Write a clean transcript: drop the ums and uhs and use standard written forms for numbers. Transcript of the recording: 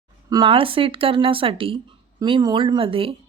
माळ सेट करण्यासाठी मी मोल्डमध्ये.